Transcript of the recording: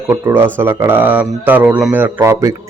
కొట్టుడు అసలు అక్కడ అంతా రోడ్ల మీద ట్రాఫిక్.